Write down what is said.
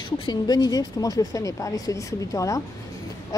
Je trouve que c'est une bonne idée parce que moi je le fais mais pas avec ce distributeur-là.